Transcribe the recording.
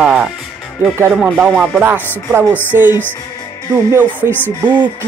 Eu quero mandar um abraço para vocês do meu Facebook.